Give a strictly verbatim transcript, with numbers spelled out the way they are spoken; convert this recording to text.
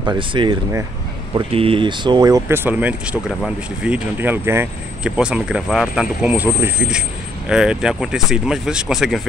Aparecer, né? Porque sou eu pessoalmente que estou gravando este vídeo, não tem alguém que possa me gravar, tanto como os outros vídeos eh, têm acontecido. Mas vocês conseguem ver.